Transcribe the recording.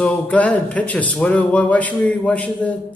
So go ahead, pitch us. Why should the